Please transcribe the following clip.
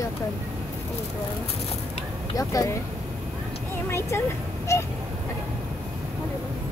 Your turn. Oh god. Your turn. My turn. Okay.